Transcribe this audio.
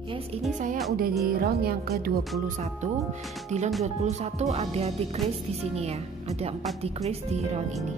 Guys, ini saya udah di round yang ke-21. Di round 21 ada decrease di sini ya. Ada 4 decrease di round ini.